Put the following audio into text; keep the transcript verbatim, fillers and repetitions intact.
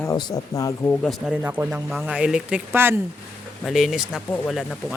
House at naghugas na rin ako ng mga electric pan. Malinis na po, wala na pong.